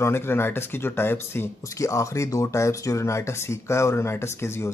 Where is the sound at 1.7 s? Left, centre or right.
Left.